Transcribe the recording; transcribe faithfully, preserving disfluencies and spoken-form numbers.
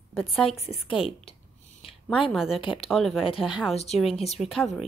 But Sikes escaped. My mother kept Oliver at her house during his recovery.